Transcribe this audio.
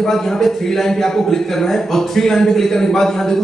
बाद यहाँ पे 3 लाइन पे आपको क्लिक करना है और 3 लाइन पे क्लिक करने के बाद यहाँ देखो।